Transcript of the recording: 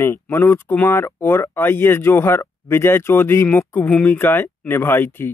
मनोज कुमार और IS जौहर, विजय चौधरी मुख्य भूमिकाएं निभाई थी।